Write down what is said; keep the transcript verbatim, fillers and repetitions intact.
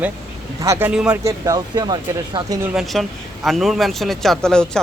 Dhaka new market, Gausia মার্কেটের সাথে নূর mansion, আর নূর ম্যানশনের চারতলায় হচ্ছে।